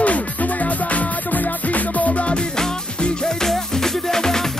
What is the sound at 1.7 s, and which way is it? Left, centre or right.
Music, left.